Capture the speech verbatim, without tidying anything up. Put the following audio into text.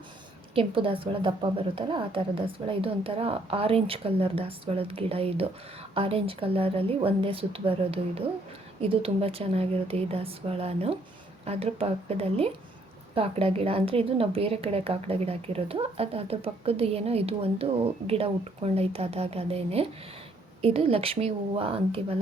ಕೆಂಪು ದಾಸವಾಳ ದಪ್ಪ ಬರುತ್ತಲ್ಲ, ಆ ಥರ ದಾಸವಾಳ. ಇದು ಒಂಥರ ಆರೆಂಜ್ ಕಲರ್ ದಾಸವಾಳದ ಗಿಡ. ಇದು ಆರೆಂಜ್ ಕಲರಲ್ಲಿ ಒಂದೇ ಸುತ್ತು ಬರೋದು ಇದು. ಇದು ತುಂಬ ಚೆನ್ನಾಗಿರುತ್ತೆ ಈ ದಾಸವಾಳನು. ಅದ್ರ ಪಕ್ಕದಲ್ಲಿ ಕಾಕಡ ಗಿಡ, ಅಂದರೆ ಇದು ನಾವು ಬೇರೆ ಕಡೆ ಕಾಕಡ ಗಿಡ ಹಾಕಿರೋದು. ಅದು ಅದ್ರ ಪಕ್ಕದ ಏನೋ ಇದು ಒಂದು ಗಿಡ ಉಟ್ಕೊಂಡೈತೆ ಅದಾಗ ಅದೇನೆ. ಇದು ಲಕ್ಷ್ಮೀ ಹೂವು ಅಂತೀವಲ್ಲ.